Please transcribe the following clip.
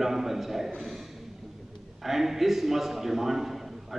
Gram Panchayat, and this must demand a